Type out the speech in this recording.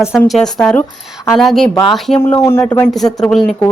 వశం చేస్తారు. అలాగే బాహ్యంలో ఉన్నటువంటి శత్రువుల్ని కూడా.